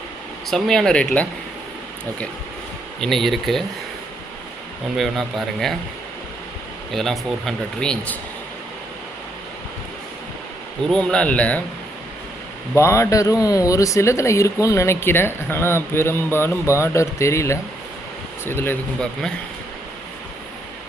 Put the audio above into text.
செம்மையான ரேட்டில். ஓகே, இன்னும் இருக்குது. ஒன் பை ஒன்னாக பாருங்கள். இதெல்லாம் 400 ரேஞ்ச். உருவம்லாம் இல்லை, பார்டரும் ஒரு சிலதில் இருக்கும்னு நினைக்கிறேன். ஆனால் பெரும்பாலும் பார்டர் தெரியல. ஸோ இதில் எதுக்கும் பார்ப்போமே.